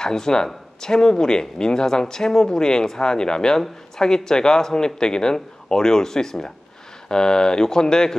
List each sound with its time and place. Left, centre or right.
0.0 s speech: centre